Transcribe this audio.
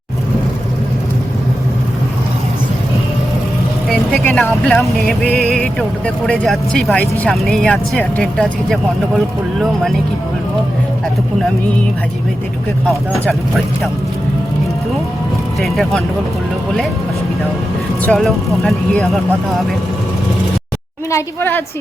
Train থেকে নামলাম, নেমে টোটোতে করে যাচ্ছি, ভাইজি সামনেই আছে। আর ট্রেনটা আজকে যা গন্ডগোল করলো, মানে কি বলবো, এতক্ষণ আমি ভাইজি বাড়িতে ঢুকে খাওয়া দাওয়া চালু করে দিতাম, কিন্তু ট্রেনটা গন্ডগোল করলো বলে অসুবিধা হলো। চলো ওখানে গিয়ে আবার কথা হবে। আমি নাইটি পরে আছি।